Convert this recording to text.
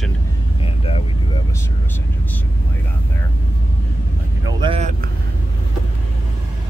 And we do have a service engine soon light on there. You know that.